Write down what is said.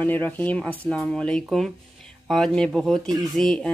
रहीम। अस्सलाम वालेकुम। आज मैं बहुत ही इजी।